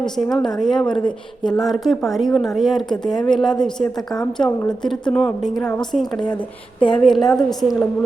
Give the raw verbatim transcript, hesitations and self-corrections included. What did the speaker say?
விஷயங்கள் நிறையா வருது. எல்லாருக்கும் இப்போ அறிவு நிறையா இருக்குது. தேவையில்லாத விஷயத்த காமிச்சு அவங்கள திருத்தணும் அப்படிங்கிற அவசியம் கிடையாது. தேவையில்லாத விஷயங்களை முழு.